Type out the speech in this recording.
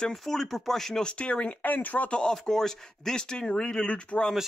Fully proportional steering and throttle, of course. This thing really looks promising.